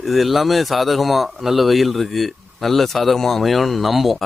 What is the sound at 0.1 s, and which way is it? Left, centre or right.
A man's voice, centre.